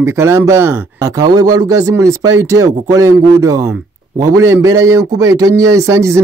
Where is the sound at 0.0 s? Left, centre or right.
Centre.